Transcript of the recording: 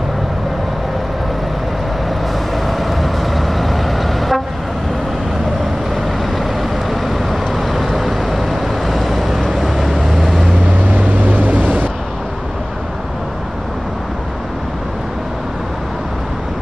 (no speech)